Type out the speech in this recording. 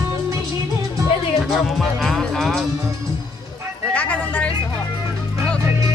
কাকা দাঁড়াইছে।